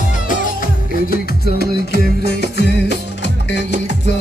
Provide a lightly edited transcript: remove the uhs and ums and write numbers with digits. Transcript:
Erik dalı gevrektir, erik dalı.